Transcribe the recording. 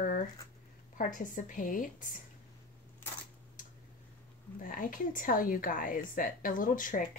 Participate. But I can tell you guys that a little trick.